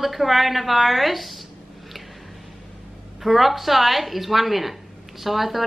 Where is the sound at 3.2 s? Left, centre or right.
Centre.